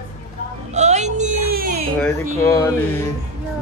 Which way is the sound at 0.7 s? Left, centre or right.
Centre.